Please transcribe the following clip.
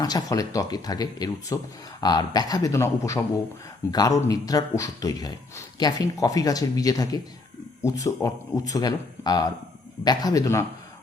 কাঁচা ফলের ত্বকে থাকে এর উৎস। আর ব্যথা বেদনা উপশম ও গাঢ় নিদ্রার ওষুধ তৈরি হয়। ক্যাফিন কফি গাছের বীজে থাকে, উৎস গেল। আর ব্যথা বেদনা